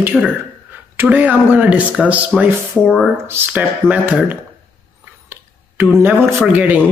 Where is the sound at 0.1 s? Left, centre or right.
Centre.